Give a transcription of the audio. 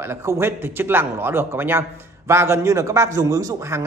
Gọi là không hết thì chức năng của nó được các bác nhá. Và gần như là các bác dùng ứng dụng hàng.